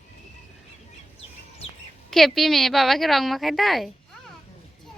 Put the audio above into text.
খেপি মেয়ে বাবাকে রং মাখায় দেয়।